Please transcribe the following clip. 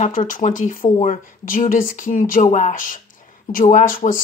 Chapter 24, Judah's King Joash. Joash was